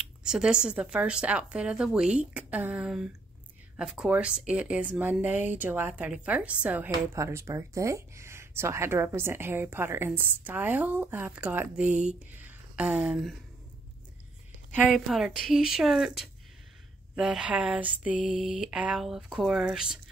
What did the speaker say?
So this is the first outfit of the week. Of course, it is Monday, July 31st, so Harry Potter's birthday. So I had to represent Harry Potter in style. I've got the Harry Potter t-shirt that has the owl, of course.